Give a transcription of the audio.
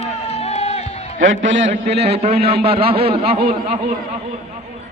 Head দিলেন সেই 2 নম্বর রাহুল। রাহুল।